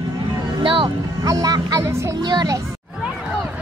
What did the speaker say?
No, a los señores.